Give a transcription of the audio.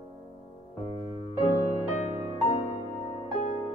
(no speech)